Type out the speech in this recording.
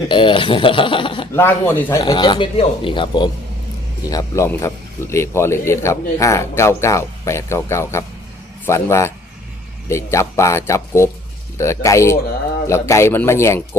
เออ ล่างงวดนี่ใช้ไป 7 เม็ดเดียว นี่ครับผม นี่ครับลองครับ เลขพ่อเลขเด็ดครับ 599 899 ครับ ฝันว่าได้จับปลาจับกบ แต่ไก่ แล้วไก่มันมาแย่งก